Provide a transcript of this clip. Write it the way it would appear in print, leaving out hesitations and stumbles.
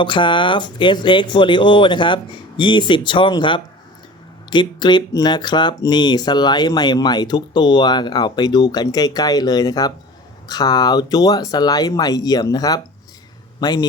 ครับ SX Folio นะครับ 20 ช่องครับ กริบกริบนะครับ นี่สไลด์ใหม่ๆ ทุกตัวเอาไปดูกันใกล้ ๆ เลยนะครับ ขาวจั๊วสไลด์ใหม่เอี่ยมนะครับ ไม่มี